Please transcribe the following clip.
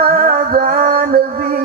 هذا.